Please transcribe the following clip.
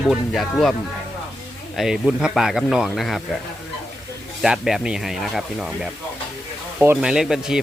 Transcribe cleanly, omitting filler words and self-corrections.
บุญอยากร่วม ไอ้บุญพระป่ากับน้องนะครับก็ จัดแบบนี้ให้นะครับ พี่น้องแบบ โอนหมายเลขบัญชี